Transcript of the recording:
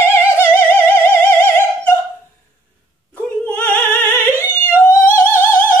Quegli.